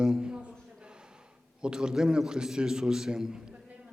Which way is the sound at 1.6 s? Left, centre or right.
Centre.